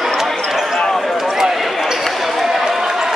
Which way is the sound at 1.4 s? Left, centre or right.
Centre.